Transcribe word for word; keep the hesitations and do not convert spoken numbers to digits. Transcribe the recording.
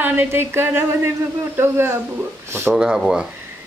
අනෙට එක්ක දවසේ photo ගහපුවා. Photo ගහපුවා.